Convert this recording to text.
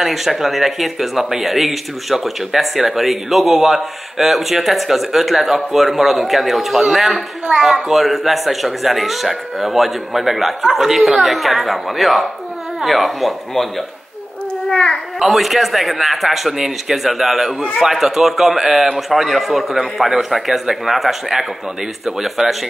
Zenések lennének hétköznap, meg ilyen régi stílusok, hogy csak beszélek a régi logóval. Úgyhogy ha tetszik az ötlet, akkor maradunk ennél, hogyha nem, akkor lesznek csak zenések, vagy majd meglátjuk, vagy éppen amilyen kedvem van. Ja, mondjad. Amúgy kezdek nátásodni, én is, képzeld el, fájt a torkom, most már annyira torkom nem fáj, de most már kezdek nátásodni, elkaptam a Davis-től, vagy a feleség.